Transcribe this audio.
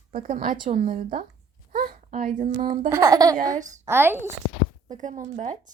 Bakalım, aç onları da. Heh, aydınlandı her yer. Ay. Bakalım, onu da aç.